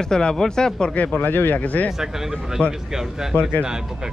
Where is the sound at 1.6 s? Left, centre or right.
Left.